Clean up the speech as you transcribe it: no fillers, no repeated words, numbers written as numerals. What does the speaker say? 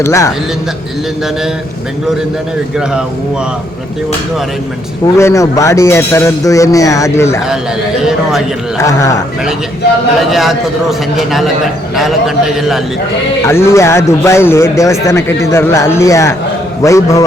ಇಲ್ಲ. ಇಲ್ಲಿಂದಾನೇ, ಬೆಂಗಳೂರಿಂದಾನೇ ವಿಗ್ರಹ, ಹೂವು, ಪ್ರತಿಯೊಂದು ಅರೇಂಜ್ಮೆಂಟ್ಸ್. ಹೂವೇನು ಬಾಡಿಯ ಥರದ್ದು ಏನೇ ಆಗಲಿಲ್ಲ? ಅಲ್ಲ, ಏನೂ ಆಗಿರಲಿಲ್ಲ. ಬೆಳಗ್ಗೆ ಬೆಳಗ್ಗೆ ಹಾಕಿದ್ರು, ಸಂಜೆ 4 ಗಂಟೆಗೆಲ್ಲ ಅಲ್ಲಿತ್ತು. ಅಲ್ಲಿಯ ದುಬೈಲಿ ದೇವಸ್ಥಾನ ಕಟ್ಟಿದಾರಲ್ಲ, ಅಲ್ಲಿಯ ವೈಭವ.